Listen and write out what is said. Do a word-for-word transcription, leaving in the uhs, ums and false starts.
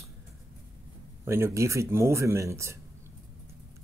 When you give it movement,